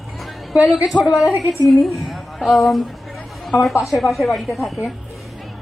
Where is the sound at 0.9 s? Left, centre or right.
Left.